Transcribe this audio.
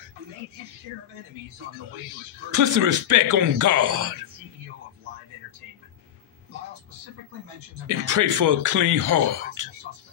Put some respect on God. And pray for a clean heart.